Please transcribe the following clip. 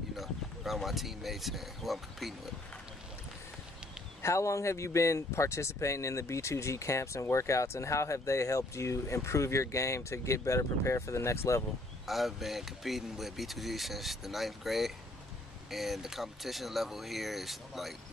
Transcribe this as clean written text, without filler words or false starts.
You know, around my teammates and who I'm competing with. How long have you been participating in the B2G camps and workouts, and how have they helped you improve your game to get better prepared for the next level? I've been competing with B2G since the 9th grade, and the competition level here is like